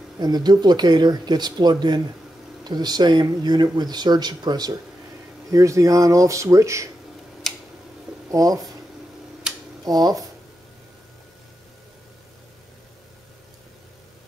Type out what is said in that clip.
And the duplicator gets plugged in to the same unit with the surge suppressor. Here's the on-off switch. Off, off.